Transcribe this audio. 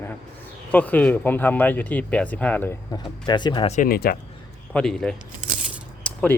นะครับ ก็คือผมทำไว้อยู่ที่ 85 เลยนะครับ 85 เส้นนี่จะ พอดีเลย พอดี